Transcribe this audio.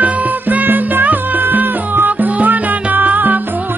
Upendo wa kuona na.